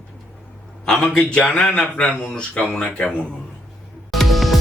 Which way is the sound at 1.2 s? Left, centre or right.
Left.